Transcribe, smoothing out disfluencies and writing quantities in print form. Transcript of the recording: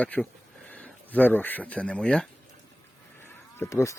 Бачу, заросша. Це не моя. Це просто.